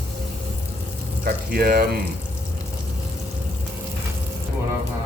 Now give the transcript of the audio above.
กระเทียม โหระพา